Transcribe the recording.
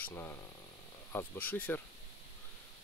Асбошифер.